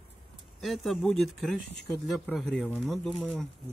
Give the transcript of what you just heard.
Это будет крышечка для прогрева, но думаю, в